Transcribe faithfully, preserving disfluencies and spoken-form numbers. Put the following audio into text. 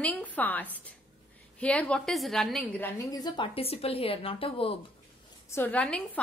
Running fast. Here what is running? Running is a participle here, not a verb. So running fast.